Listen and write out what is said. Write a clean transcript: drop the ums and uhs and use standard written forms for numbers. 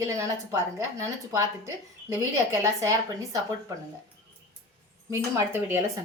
இதில் நினச்சி பாருங்கள். நினச்சி பார்த்துட்டு இந்த வீடியோக்கு எல்லாம் ஷேர் பண்ணி சப்போர்ட் பண்ணுங்கள். மீண்டும் அடுத்த வீடியோவில்.